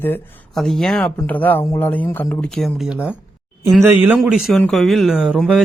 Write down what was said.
அது ஏன் அப்படின்றத அவங்களாலையும் கண்டுபிடிக்கவே முடியலை. இந்த இளங்குடி சிவன் கோவில் ரொம்பவே